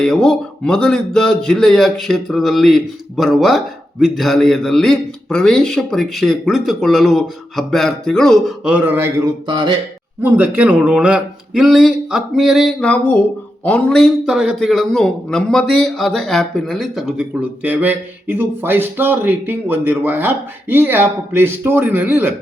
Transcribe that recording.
ವಿದ್ಯಾಲಯವು ಮೊದಲಿದ್ದ ಜಿಲ್ಲೆಯ ಕ್ಷೇತ್ರದಲ್ಲಿ ಬರುವ ವಿದ್ಯಾಲಯದಲ್ಲಿ ಪ್ರವೇಶ ಪರೀಕ್ಷೆ ಕುಳಿತುಕೊಳ್ಳಲು ಅಭ್ಯರ್ಥಿಗಳು ಅರ್ಹರಾಗಿರುತ್ತಾರೆ. ಮುಂದಕ್ಕೆ ನೋಡೋಣ. ಇಲ್ಲಿ ಆತ್ಮೀಯರೇ, ನಾವು ಆನ್ಲೈನ್ ತರಗತಿಗಳನ್ನು ನಮ್ಮದೇ ಆದ ಆ್ಯಪಿನಲ್ಲಿ ತೆಗೆದುಕೊಳ್ಳುತ್ತೇವೆ. ಇದು 5 ಸ್ಟಾರ್ ರೇಟಿಂಗ್ ಹೊಂದಿರುವ ಆ್ಯಪ್. ಈ ಆ್ಯಪ್ ಪ್ಲೇಸ್ಟೋರಿನಲ್ಲಿ ಲಭ್ಯ.